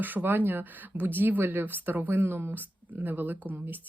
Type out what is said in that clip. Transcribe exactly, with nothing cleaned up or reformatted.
Розташування будівель в старовинному невеликому місті.